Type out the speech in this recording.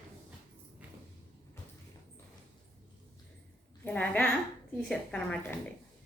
ఇలాగా తీసేస్తానమాట అండి.